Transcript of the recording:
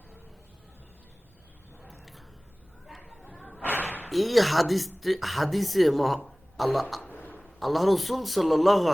এই হাদিসে আল্লাহ রসুল সাল্লাল্লাহু।